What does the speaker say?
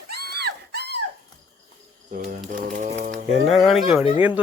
എന്നാ കാണിക്കുവാടി നീ? എന്തു?